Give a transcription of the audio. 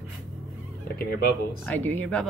I can hear bubbles. I do hear bubbles.